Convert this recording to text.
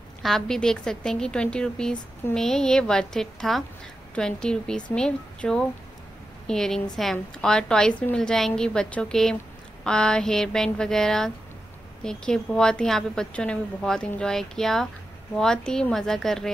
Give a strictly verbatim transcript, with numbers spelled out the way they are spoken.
आप भी देख सकते हैं कि ट्वेंटी रुपीज़ में ये वर्थ it था। ट्वेंटी रुपीज़ में जो इयरिंग्स हैं और टॉयज़ भी मिल जाएंगी बच्चों के, और हेयर बैंड वगैरह। देखिए बहुत यहाँ पे बच्चों ने भी बहुत इंजॉय किया, बहुत ही मज़ा कर रहे।